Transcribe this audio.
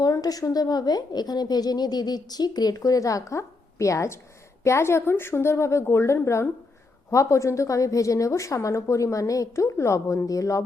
ফোড়নটা সুন্দরভাবে এখানে ভেজে নিয়ে দিয়ে দিচ্ছি গ্রেট করে রাখা পেঁয়াজ। পেঁয়াজ এখন সুন্দরভাবে গোল্ডেন ব্রাউন হওয়া পর্যন্ত আমি ভেজে নেব সামান্য পরিমাণে একটু লবণ দিয়ে।